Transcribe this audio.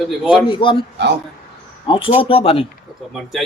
นี่ก่อน นี่ก่อน เอา เอาซัวตัวบัดนี้ ก็มั่นใจ